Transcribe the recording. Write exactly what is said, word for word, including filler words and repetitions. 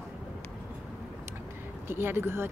Die Erde gehört